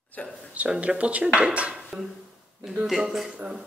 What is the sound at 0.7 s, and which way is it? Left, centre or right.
Speech, right.